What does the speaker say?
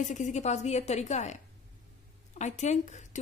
से किसी के पास भी ये तरीका है। I think.